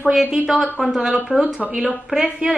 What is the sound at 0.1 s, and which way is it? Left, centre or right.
A woman's voice, centre.